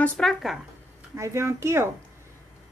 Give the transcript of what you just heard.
Mais pra cá. Aí, venho aqui, ó.